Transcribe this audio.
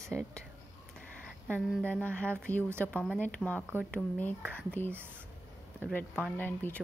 It. And then I have used a permanent marker to make these red panda and Pichu.